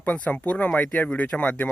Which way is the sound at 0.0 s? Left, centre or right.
Left.